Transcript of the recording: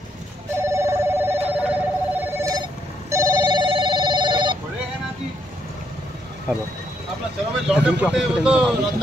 Hello.